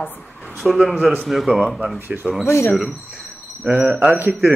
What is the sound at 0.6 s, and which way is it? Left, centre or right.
Speech, centre.